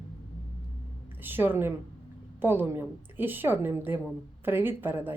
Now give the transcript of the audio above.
З чорним полум'ям і з чорним димом. Привіт передаю.